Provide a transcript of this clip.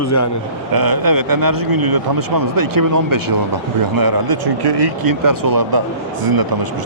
Yani. Evet, Enerji Günlüğü'yle tanışmanız da 2015 yılından bu yana herhalde. Çünkü ilk Intersolar'da sizinle tanışmıştım.